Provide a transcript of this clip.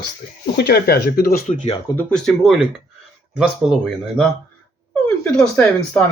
Ну, хоча, опять же, підростуть як? От, допустим, бройлік 2,5, да? Ну, він підросте, він стане.